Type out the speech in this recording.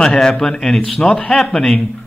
Happen, and it's not happening.